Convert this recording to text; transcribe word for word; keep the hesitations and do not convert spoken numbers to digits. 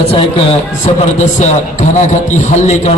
एक जबरदस्त घणाघाती हल्ले.